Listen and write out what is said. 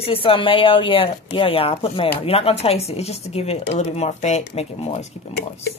This is some mayo. Yeah, y'all. I put mayo. You're not going to taste it. It's just to give it a little bit more fat, make it moist, keep it moist.